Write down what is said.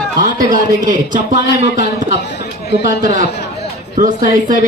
ಆಟಗಾರರಿಗೆ ಚಪ್ಪಾಳೆ ಮುಖಾಂತರ ಪ್ರೋತ್ಸಾಹಿಸಬೇಕು.